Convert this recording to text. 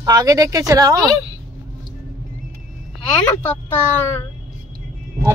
आगे देख के चलाओ। है ना पापा।